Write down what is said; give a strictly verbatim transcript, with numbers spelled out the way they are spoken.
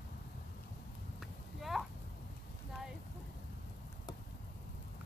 Yeah. Nice.